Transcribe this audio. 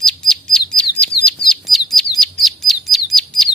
(no speech)